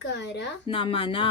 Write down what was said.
ನಮನ.